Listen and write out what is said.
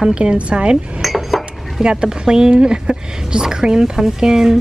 Pumpkin inside. We got the plain, just cream pumpkin.